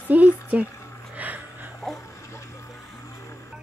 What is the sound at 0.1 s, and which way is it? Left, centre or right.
Speech, right.